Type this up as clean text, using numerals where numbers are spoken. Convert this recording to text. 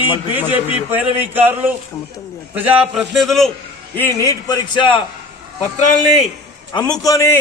BJP పైరవీకారులు, ప్రజాప్రతినిధులు ఈ neat పరీక్ష పత్రాల్ని అమ్ముకొని.